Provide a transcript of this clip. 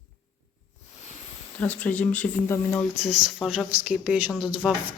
Teraz przejdziemy się windami na ulicy Swarzewskiej 52 w